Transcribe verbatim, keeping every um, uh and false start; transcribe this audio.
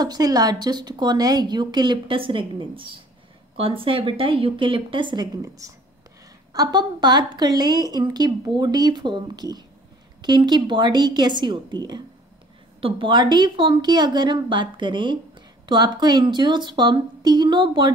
सबसे लार्जेस्ट कौन है? यूकेलिप्टस रेगनेंस। कौन सा है बेटा? यूकेलिप्टस रेगनेंस। अब हम बात कर लें इनकी बॉडी फॉर्म की, कि इनकी बॉडी कैसी होती है। तो बॉडी फॉर्म की अगर हम बात करें तो आपको एंजियोस्पर्म तीनों बॉडी।